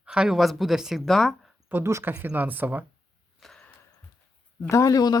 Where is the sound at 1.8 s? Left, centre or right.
Right.